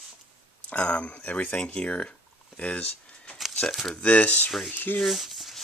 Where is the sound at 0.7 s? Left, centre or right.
Left.